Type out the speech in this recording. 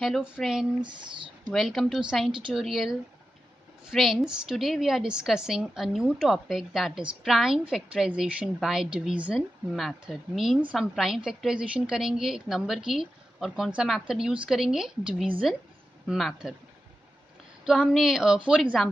Hello friends, welcome to Science Tutorial. Friends, today we are discussing a new topic that is prime factorization by division method. Means हम prime factorization करेंगे एक number की और कौन सा method use करेंगे, division method. तो हमने फॉर